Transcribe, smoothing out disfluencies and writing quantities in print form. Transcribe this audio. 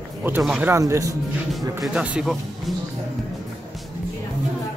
Otros más grandes, del Cretácico.